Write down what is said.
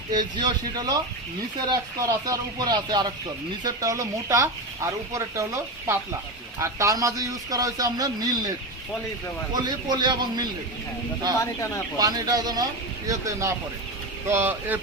এই জিও শিট হলো নিচের এক স্তর আছে আর উপরে আছে আর এক স্তর। নিচেরটা হলো মোটা আর উপরেরটা হলো পাতলা। আর তার মাঝে ইউজ করা হয়েছে আমরা নীল নেট, পলি ব্যবহার, পলি পলি এবং নীল নেট, হ্যাঁ, যাতে পানিটা না পড়ে। পানিটা যেন ইয়েতে না পড়ে। তো এই